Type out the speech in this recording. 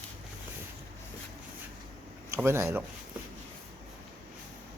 เขาไปไหนหรอก